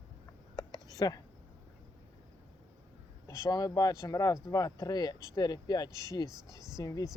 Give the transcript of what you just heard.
Все. Що ми бачимо? Раз, два, три, чотири, п'ять, шість, сім, вісім.